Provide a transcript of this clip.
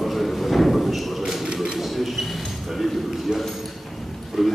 Уважаемый Владимир Владимирович, уважаемый Григорий Алексеевич, коллеги, друзья.